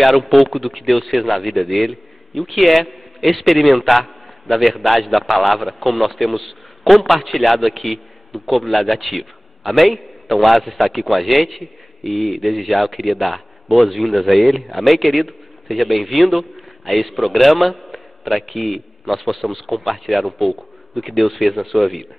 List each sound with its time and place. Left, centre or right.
0.0 s a man's voice: centre